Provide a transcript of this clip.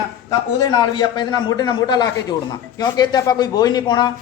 تاں اوہدے نال وی آپاں ایہدے نال موڈھے نال موڈھا لا کے جوڑنا، کیونکہ ایتھے آپاں کوئی بوجھ نہیں پاؤنا۔